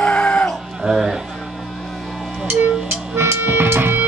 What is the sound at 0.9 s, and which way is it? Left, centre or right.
Music, centre.